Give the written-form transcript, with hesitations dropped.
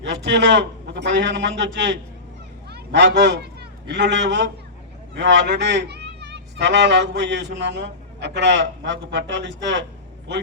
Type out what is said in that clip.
ఎస్టీలు ఒక 15 మంది వచ్చి మాకు ఇల్లు లేవు, మేము ఆల్రెడీ స్థలాలు ఆక్యుపై చేస్తున్నాము, అక్కడ మాకు పట్టాలు ఇస్తే.